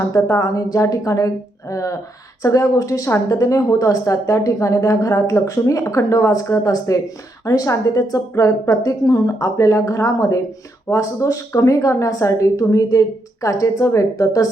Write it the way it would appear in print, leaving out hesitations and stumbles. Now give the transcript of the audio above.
शांतता आणि ज्या ठिकाणी सगळ्या गोष्टी शांततेने होत असतात त्या ठिकाणी त्या घरात लक्ष्मी अखंड वास करत असते. आणि शांततेचं प्रतीक म्हणून आपल्याला घरामध्ये वास्तुदोष कमी करण्यासाठी तुम्ही ते काचेचं भेटतं.